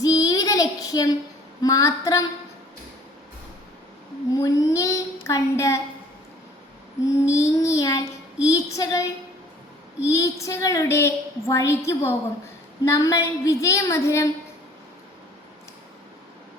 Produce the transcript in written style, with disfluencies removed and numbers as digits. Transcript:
ജീവിതലക്ഷ്യം മാത്രം മുന്നിൽ കണ്ട് നീങ്ങിയാൽ ഈച്ചകൾ ഈച്ചകളുടെ വഴിക്ക് പോകും നമ്മൾ. വിജയമധുരം.